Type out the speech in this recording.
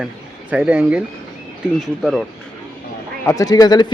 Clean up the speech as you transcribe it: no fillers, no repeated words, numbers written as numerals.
সাইডে অ্যাঙ্গেল, 3 সুতা রড। আচ্ছা ঠিক আছে, তাহলে।